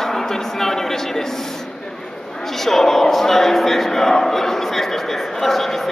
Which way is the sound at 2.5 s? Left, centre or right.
Centre.